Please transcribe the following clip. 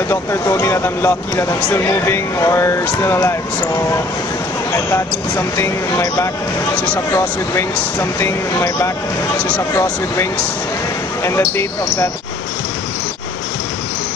The doctor told me that I'm lucky that I'm still moving or still alive. So I tattooed something in my back, which is a cross with wings, something in my back, which is a cross with wings, and the date of that.